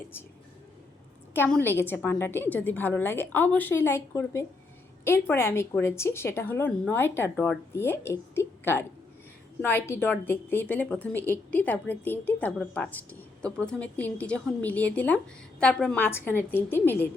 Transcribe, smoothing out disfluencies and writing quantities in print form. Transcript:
কেমন লেগেছে পান্ডাটি? যদি ভালো লাগে অবশ্যই লাইক করবে। এরপরে আমি করেছি সেটা হলো 9টা ডট দিয়ে একটি গাড়ি। 9টি ডট দেখতেই পেলে, প্রথমে একটি, তারপরে তিনটি, তারপরে পাঁচটি। তো প্রথমে তিনটি যখন মিলিয়ে দিলাম, তারপরে মাঝখানের তিনটি মিলিয়ে দিলাম।